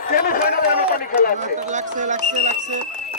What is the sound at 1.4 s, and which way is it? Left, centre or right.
Speech, right.